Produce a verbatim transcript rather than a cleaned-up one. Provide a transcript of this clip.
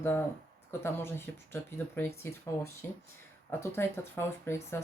Tylko tam można się przyczepić do projekcji i trwałości. A tutaj ta trwałość, projekcja.